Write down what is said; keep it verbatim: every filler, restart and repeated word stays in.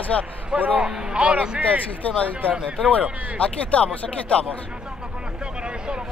Por un problemita del sistema de internet. Pero bueno, aquí estamos, aquí estamos.